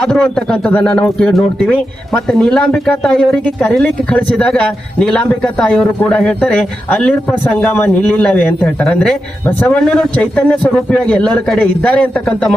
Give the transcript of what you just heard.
ಆದ್ರು ಅಂತಕ್ಕಂಥದ್ದನ್ನ ನಾವು ಕೇಳಿ ನೋಡ್ತೀವಿ. ಮತ್ತೆ ನೀಲಾಂಬಿಕಾ ತಾಯಿಯವರಿಗೆ ಕರೀಲಿಕ್ಕೆ ಕಳಿಸಿದಾಗ ನೀಲಾಂಬಿಕಾ ತಾಯಿಯವರು ಕೂಡ ಹೇಳ್ತಾರೆ, ಅಲ್ಲಿರ್ಪ ಸಂಗಮ ನಿಲ್ಲಿಲ್ಲವೇ ಅಂತ ಹೇಳ್ತಾರೆ. ಅಂದ್ರೆ ಬಸವಣ್ಣನು ಚೈತನ್ಯ ಸ್ವರೂಪಿಯಾಗಿ ಎಲ್ಲರ ಕಡೆ ಇದ್ದಾರೆ ಅಂತಕ್ಕಂಥ.